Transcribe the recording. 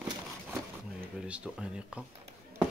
هي باليزتو انيقه.